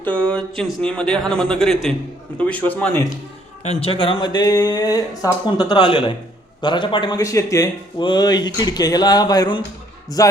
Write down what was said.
चिंचणीमध्ये हनुमाननगर येते तो विश्वास माने यांच्या घरामध्ये साप कोणता तर आलेला आहे. घराच्या पाठीमागे शेती आहे व ही खिडकी आहे, ह्याला बाहेरून.